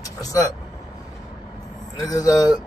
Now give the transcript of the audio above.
What's up? Niggas,